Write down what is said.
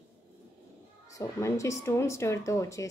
So మంచి stone స్టడ్తో వచ్చేసి.